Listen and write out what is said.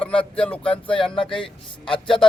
लोकांचा यांना काही आजच्या.